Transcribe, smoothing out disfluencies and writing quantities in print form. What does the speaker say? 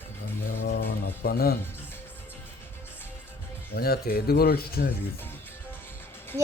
그러면 아빠는 원희한테 에드거를 추천해 주겠습니다.